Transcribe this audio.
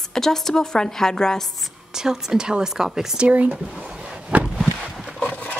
Adjustable front headrests, tilt and telescopic steering.